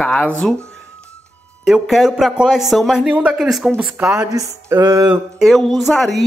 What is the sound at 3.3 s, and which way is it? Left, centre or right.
Speech, centre.